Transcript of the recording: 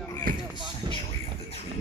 Sanctuary of the Queen.